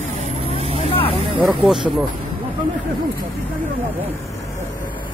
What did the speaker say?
Ракошино.